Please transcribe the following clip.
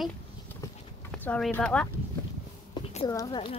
Sorry about that.